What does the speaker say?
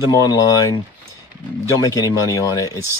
Them online, don't make any money on it. It's